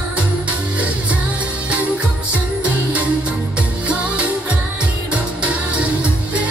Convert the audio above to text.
ก็เธอเป็นของฉันไม่เห็นต้องเป็นของใครหรอกนะ